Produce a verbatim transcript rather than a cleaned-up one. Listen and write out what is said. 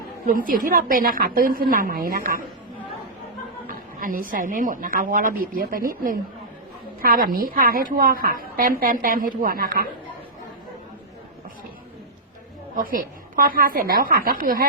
หลุมสิวที่เราเป็นนะคะตื้นขึ้นมาไหมนะคะ อันนี้ใช้ไม่หมดนะคะ เพราะว่าเราบีบเยอะไปนิดนึง ทาแบบนี้ทาให้ทั่วค่ะ แต้มแต้มแต้มให้ทั่วนะคะ โอเค โอเค พอทาเสร็จแล้วค่ะ ก็คือให้